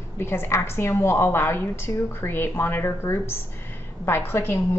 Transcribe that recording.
Because Axiom will allow you to create monitor groups by clicking